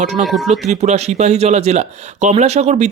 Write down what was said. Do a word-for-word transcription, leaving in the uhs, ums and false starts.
ঘটনা ঘটল ত্রিপুরা সিপাহীজলা জেলা কমলাসাগর।